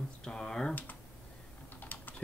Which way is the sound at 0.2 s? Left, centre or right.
Centre.